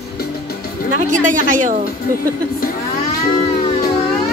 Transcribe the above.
Nakikita niya kayo.